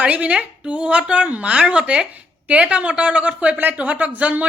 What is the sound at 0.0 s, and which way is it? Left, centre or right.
A woman's voice, right.